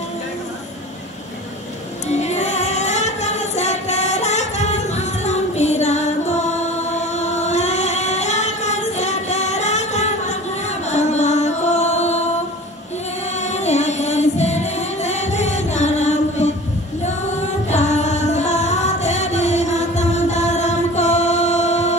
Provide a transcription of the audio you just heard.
ᱟᱠᱟᱱ ᱥᱮᱴᱮᱨ ᱟᱠᱟᱱ ᱫᱤᱥᱚᱢ ᱯᱮᱲᱟ ᱠᱚ, ᱟᱠᱟᱱ ᱥᱮᱴᱮᱨ ᱟᱠᱟᱱ ᱵᱟᱵᱟ ᱠᱚ, ᱟᱠᱟᱱ ᱥᱮᱴᱮᱨ ᱫᱟᱨᱟᱢ ᱯᱮ, ᱞᱚᱴᱟ ᱫᱟᱜ ᱛᱮ ᱟᱛᱟᱝ ᱫᱟᱨᱟᱢ ᱠᱚ᱾